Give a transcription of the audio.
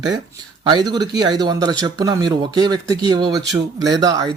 ఐదుగురికి 500 చొప్పున మీరు ఒకే వ్యక్తికి ఇవ్వవచ్చు, లేదా.